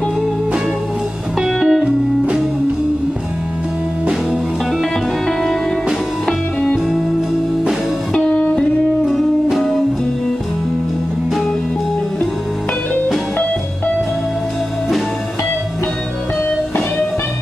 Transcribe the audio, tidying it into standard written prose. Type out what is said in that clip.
(no speech)